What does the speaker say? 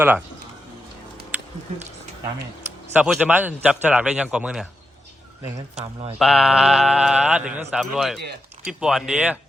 ลาก จ้าแม่ สาวพจมานจับฉลากได้ยังกว่ามือเนี่ย ได้เงิน300 ปาดถึงเงิน300พี่ปอนเด้